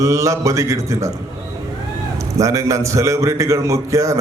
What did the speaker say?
ಎಲ್ಲ ಬದಿಗಿಡ್ತೀನಿ ನಾನು. ನನಗೆ ನನ್ನ ಸೆಲೆಬ್ರಿಟಿಗಳು ಮುಖ್ಯ.